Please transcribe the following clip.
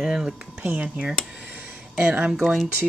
In a pan here, and I'm going to